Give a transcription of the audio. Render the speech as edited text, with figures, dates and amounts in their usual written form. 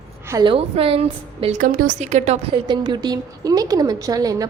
Hello friends, welcome to Secret of Health and Beauty. இன்றைக்கி நம்ம சேனலில் என்ன